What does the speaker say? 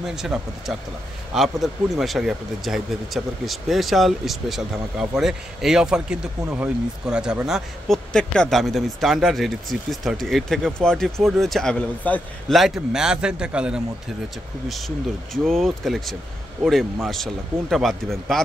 Mention আপনাদের চারতলা। আপনাদের পূর্ণিমা শাড়ি আপনাদের জাহিদ ভাই দিচ্ছে আপনাদেরকে স্পেশাল স্পেশাল ধামাকা অফারে। এই অফার কিন্তু কোনোভাবেই মিস করা যাবে না। প্রত্যেকটা দামি দামি standard ready three piece 38 থেকে 44 রয়েছে available size. Light magenta কালারের মধ্যে রয়েছে খুবই সুন্দর জোস কালেকশন। ওরে মার্শাল্লাহ, কোনটা বাদ দিবেন? বাদ।